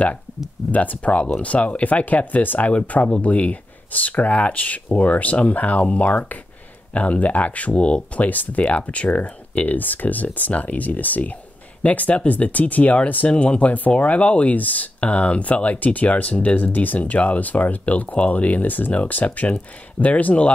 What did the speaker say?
That's a problem. So if I kept this, I would probably scratch or somehow mark the actual place that the aperture is, because it's not easy to see. Next up is the TTArtisan 1.4. I've always felt like TTArtisan does a decent job as far as build quality, and this is no exception. There isn't a lot